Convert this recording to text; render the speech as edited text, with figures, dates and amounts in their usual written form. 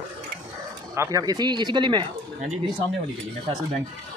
आप यहाँ इसी गली में? हाँ जी, सामने वाली गली में, फैसल बैंक।